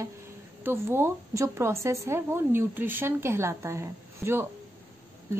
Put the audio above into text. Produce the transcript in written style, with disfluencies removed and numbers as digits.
तो वो जो प्रोसेस है वो न्यूट्रिशन कहलाता है। जो।